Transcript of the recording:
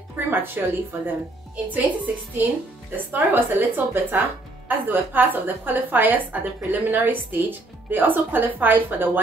prematurely for them. In 2016, the story was a little better as they were part of the qualifiers at the preliminary stage. They also qualified for the